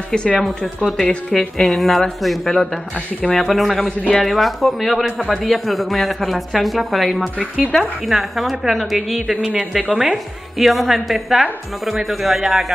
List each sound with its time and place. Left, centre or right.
0.1 s speech: centre
0.4 s speech: centre
7.7 s speech: centre
8.1 s speech: centre